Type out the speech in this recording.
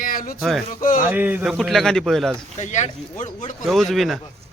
होय. ह्यो कुठल्या खांदी पळेल आज? ह्यो उजवी ना.